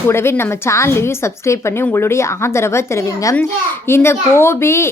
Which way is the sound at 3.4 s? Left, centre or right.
Left.